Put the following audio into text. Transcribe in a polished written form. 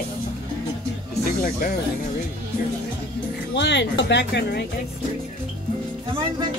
Just take it like that, we're not ready. One. Background, right, guys? Am I in the background?